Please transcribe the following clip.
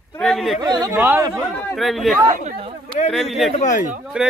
23 लिख, 23 लिख, 23 लिख।